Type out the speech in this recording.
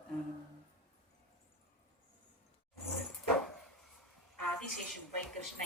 ఆదిశేషుపై Krishna.